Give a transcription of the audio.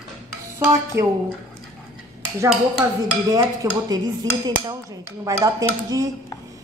Só que eu já vou fazer direto, que eu vou ter visita, então, gente, não vai dar tempo de...